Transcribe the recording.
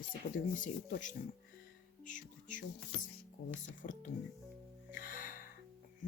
Подивимося і уточнимо, що до чого це колесо фортуни.